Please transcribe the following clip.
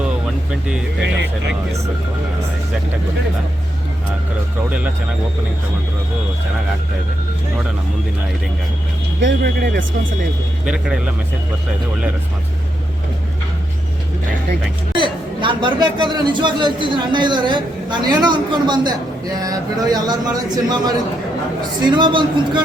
120 theatres ಏನೋ ಇರಬೇಕು, ಎಕ್ಸಾಕ್ಟಾಗಿ ಗೊತ್ತಿಲ್ಲ. ಕ್ರೌಡ್ ಎಲ್ಲ ಚೆನ್ನಾಗಿ ಓಪನಿಂಗ್ ತೊಗೊಂಡಿರೋದು ಚೆನ್ನಾಗಿ ಆಗ್ತಾ ಇದೆ. ನೋಡೋಣ ಮುಂದಿನ ಇದು ಹೆಂಗಾಗುತ್ತೆ ಅಂತ. ಬೇರೆ ಬೇರೆ ಕಡೆ ರೆಸ್ಪಾನ್ಸ್ ಎಲ್ಲ ಇದೆ? ಬೇರೆ ಕಡೆ ಎಲ್ಲ ಮೆಸೇಜ್ ಬರ್ತಾ ಇದೆ, ಒಳ್ಳೆ ರೆಸ್ಪಾನ್ಸ್ ಇದೆ. Thank you. ನಾನು ಬರ್ಬೇಕಾದ್ರೆ ನಿಜವಾಗ್ಲೂ ಹೇಳ್ತಿದ್ದೀನಿ, ಅಣ್ಣ ಇದ್ದಾರೆ, ನಾನು ಏನೋ ಅನ್ಕೊಂಡು ಬಂದೆ, ಏ ಬಿಡು, ಎಲ್ಲಾರು ಮಾಡ್ದಂಗೆ ಸಿನಿಮಾ ಮಾಡಿದ್ದು. ಸಿನಿಮಾ ಬಂದು ಕುಂತ್ಕೊಂಡು.